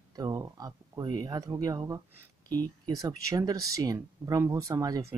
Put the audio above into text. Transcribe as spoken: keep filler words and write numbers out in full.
तो आपको याद हो गया होगा कि केशव चंद्र सेन ब्रह्मो समाज ऑफ।